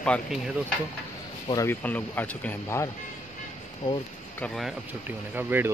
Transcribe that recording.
Parking है दोस्तों। और अभी अपन लोग आ चुके हैं बाहर और कर रहे हैं अब छुट्टी होने का वेट।